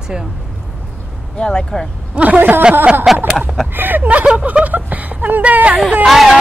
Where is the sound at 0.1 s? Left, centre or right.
Centre.